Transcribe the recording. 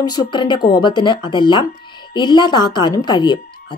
ശുക്രന്റെ കോപത്തിന് അതെല്ലാം ഇല്ലാതാക്കാനും കഴിയും.